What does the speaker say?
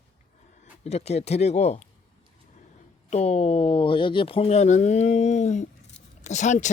이렇게 드리고, 또 여기 보면은.